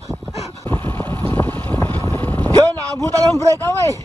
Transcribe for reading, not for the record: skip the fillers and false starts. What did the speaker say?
Yun, naabutan ng breakaway.